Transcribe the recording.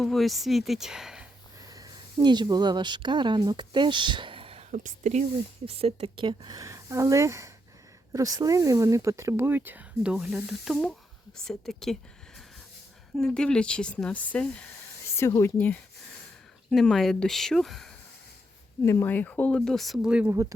Головою світить. Ніч була важка, ранок теж, обстріли і все таке. Але рослини, вони потребують догляду. Тому все-таки, не дивлячись на все, сьогодні немає дощу, немає холоду особливого.